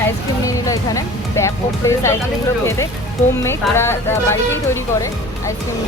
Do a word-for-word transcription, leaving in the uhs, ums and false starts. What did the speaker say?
Ice cream নিয়ে নিল এখানে, ব্যাপক টেস্ট আইসক্রিমগুলো খেতে, হোম মেড, ওরা বাড়িতেই তৈরি করে আইসক্রিম।